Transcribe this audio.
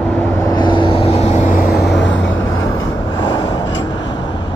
(no speech)